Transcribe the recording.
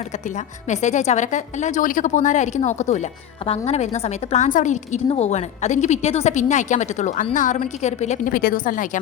എടുക്കത്തില്ല. മെസ്സേജ് അയച്ചാൽ അവരൊക്കെ എല്ലാ ജോലിക്കൊക്കെ പോകുന്നവരായിരിക്കും, നോക്കത്തുമില്ല. അപ്പോൾ അങ്ങനെ വരുന്ന സമയത്ത് പ്ലാന്റ്സ് അവിടെ ഇരുന്ന് പോവുകയാണ്. അതെനിക്ക് പിറ്റേ ദിവസം പിന്നെ അയക്കാൻ പറ്റത്തുള്ളൂ. അന്ന് 6 മണിക്ക് കയറിപ്പില്ല, പിന്നെ പിറ്റേ ദിവസം അല്ല അയക്കാൻ.